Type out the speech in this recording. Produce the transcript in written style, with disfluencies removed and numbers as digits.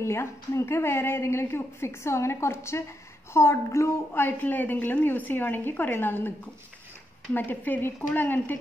ഇല്ല. നിങ്ങൾക്ക് വേറെ ഏതെങ്കിലും ക്വിക്ക് ഫിക്സോ അങ്ങനെ കുറച്ച് ഹോട്ട് ഗ്ലൂ ആയിട്ടുള്ള ഏതെങ്കിലും യൂസ് ചെയ്യുവാണെങ്കിൽ കുറേ നാൾ നിൽക്കും. മറ്റേ ഫെവിക്കോൾ അങ്ങനത്തെ.